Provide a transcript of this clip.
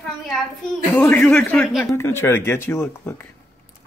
From here. Look, look, look. I'm not gonna try to get you. Look, look.